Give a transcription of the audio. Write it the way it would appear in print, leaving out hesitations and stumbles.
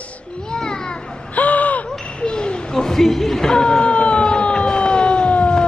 Ja. Koffie. Koffie. Oh.